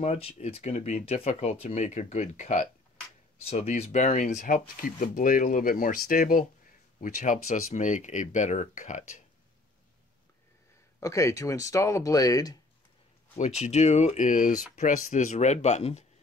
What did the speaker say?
Much, it's going to be difficult to make a good cut. So these bearings help to keep the blade a little bit more stable, which helps us make a better cut. Okay, to install the blade, what you do is press this red button.